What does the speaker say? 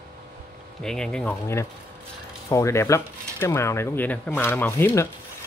Gãy ngang cái ngọn vậy nè. Phôi thì đẹp lắm. Cái màu này cũng vậy nè, cái màu này màu hiếm nữa.